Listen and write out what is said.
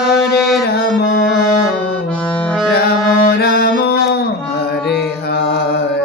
Hare Ram, Ram Ram Hare Hare.